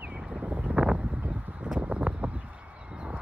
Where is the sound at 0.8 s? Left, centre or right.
Right.